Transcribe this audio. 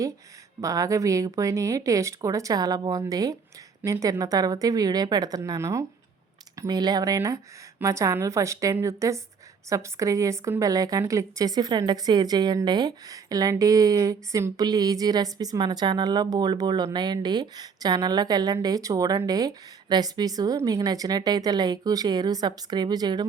బాగా వేగిపోయినాయి. టేస్ట్ కూడా చాలా బాగుంది. నేను తిన్న తర్వాతే వీడియో పెడుతున్నాను. మీరు ఎవరైనా మా channel first time చూస్తే సబ్స్క్రైబ్ చేసుకుని bell icon click చేసి ఫ్రెండ్కి షేర్ చేయండి. ఇలాంటి simple easy recipes మన ఛానల్లో బోల్డ్ బోల్డ్ ఉన్నాయండి. ఛానల్లోకి వెళ్ళండి, చూడండి రెసిపీస్. మీకు నచ్చినట్టయితే like, share, subscribe చేయడం.